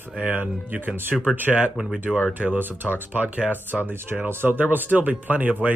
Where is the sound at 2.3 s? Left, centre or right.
Right.